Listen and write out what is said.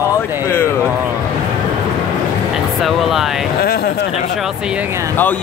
Booth. And so will I. And I'm sure I'll see you again. Oh,